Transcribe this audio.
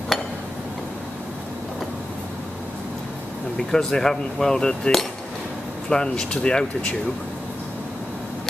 And because they haven't welded the flange to the outer tube,